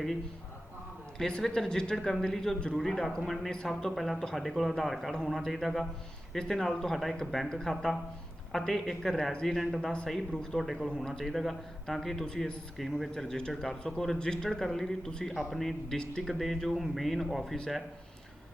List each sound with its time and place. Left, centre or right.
1.3 s speech: centre
9.6 s speech: centre
12.7 s speech: centre
13.1 s speech: centre